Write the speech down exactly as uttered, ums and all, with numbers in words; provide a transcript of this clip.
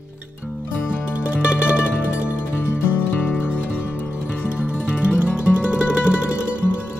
(no speech)